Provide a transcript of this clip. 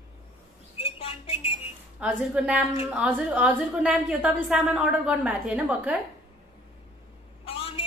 हजुरको नाम के हो? तपाईँले सामान अर्डर गर्नुभएको थियो होइन भर्खर?